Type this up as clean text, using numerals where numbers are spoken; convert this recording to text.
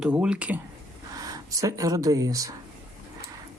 Гульки. Це РДС.